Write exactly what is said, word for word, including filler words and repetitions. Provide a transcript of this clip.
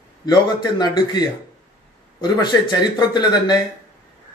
ലോകത്തെ നടുക്കിയ, ഒരുപക്ഷെ ചരിത്രത്തിലെ തന്നെ.